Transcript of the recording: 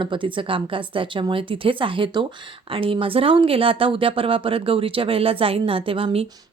गणपतीचं कामकाज, त्याच्यामुळे तिथेच आहे तो आणि माझं राहून गेलं. आता उद्या परवा परत गौरीच्या वेळेला जाईन ना, तेव्हा मी.